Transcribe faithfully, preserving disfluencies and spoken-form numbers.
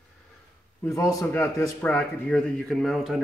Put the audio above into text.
We've also got this bracket here that you can mount under.